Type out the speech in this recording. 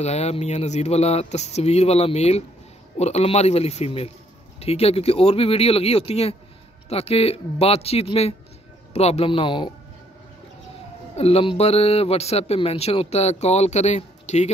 लगाया, मियाँ नज़ीर वाला, तस्वीर वाला मेल और अलमारी वाली फ़ीमेल, ठीक है, क्योंकि और भी वीडियो लगी होती हैं ताकि बातचीत में प्रॉब्लम ना हो। नंबर व्हाट्सएप पे मेंशन होता है, कॉल करें, ठीक है।